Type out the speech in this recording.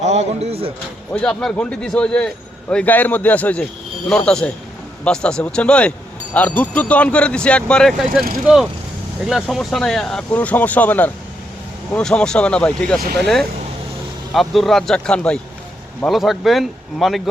ঘন্টি দিছে। ওই যে আপনার ঘন্টি দিছে, ওই যে ওই গায়ের মধ্যে আছে, ওই যে নড়তাছে, বাঁচতাছে, বুঝছেন ভাই? আর দুধ টুধ দহন করে দিছি, একবারে কাইসা দিছি তো, এগুলা সমস্যা নাই, কোনো সমস্যা হবে না, আর কোনো সমস্যা হবে না ভাই। ঠিক আছে, তাহলে আব্দুর রাজ্জাক খান ভাই, ভালো থাকবেন। মানিকগঞ্জ।